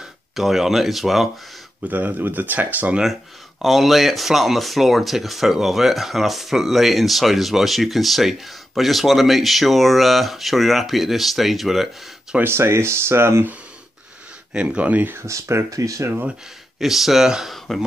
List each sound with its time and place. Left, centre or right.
0.4 s speech: centre
1.9 s speech: right
3.6 s speech: centre
12.4 s speech: right
14.5 s speech: centre
14.8 s speech: right
15.1 s speech: right
16.8 s speech: centre